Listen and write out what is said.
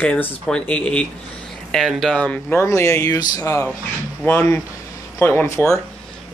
Okay, and this is 0.88, and normally I use 1.14.